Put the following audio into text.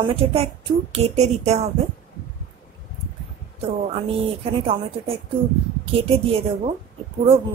টমেটোটা একটু কেটে দিতে হবে, তো আমি এখানে টমেটোটা একটু কেটে দিয়ে দেবো। পুরো।